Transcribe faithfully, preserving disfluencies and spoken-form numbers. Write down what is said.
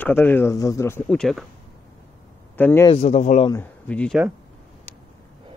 Też jest zazdrosny. Uciekł. Ten nie jest zadowolony. Widzicie?